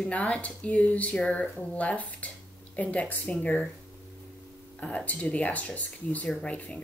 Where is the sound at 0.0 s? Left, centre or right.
Centre.